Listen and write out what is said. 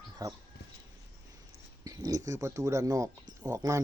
ครับ นี่คือประตูด้านนอกออกมา